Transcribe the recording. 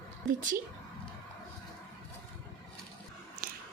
দিচ্ছি।